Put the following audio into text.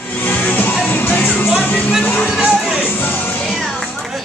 Thanks for walking with you today.